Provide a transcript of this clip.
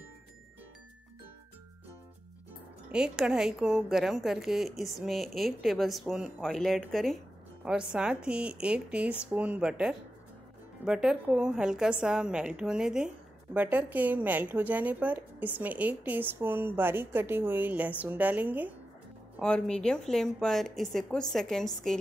एक कढ़ाई को गरम करके इसमें 1 tablespoon oil add करें और साथ ही 1 teaspoon butter. Butter को हल्का सा मेल्ट होने दें। बटर के मेल्ट हो जाने पर इसमें 1 टीस्पून बारीक कटी हुई लहसुन डालेंगे और मीडियम फ्लेम पर इसे कुछ सेकंड्स के